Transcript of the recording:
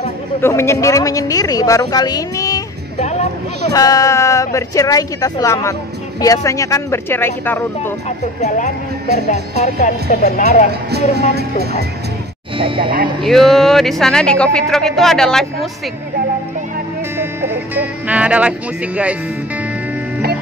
Tuh menyendiri-menyendiri, baru kali ini bercerai kita selamat. Biasanya kan bercerai kita runtuh. Atau jalani berdasarkan kebenaran firman Tuhan. Kita jalani. Yuk, di sana di Coffee Truck itu ada live musik. Nah, ada live musik, guys.